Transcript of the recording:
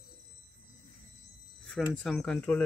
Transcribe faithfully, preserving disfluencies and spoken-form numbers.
From some controller.